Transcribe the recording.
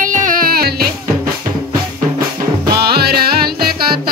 मरल।